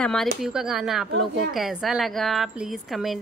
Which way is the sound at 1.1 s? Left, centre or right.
Right.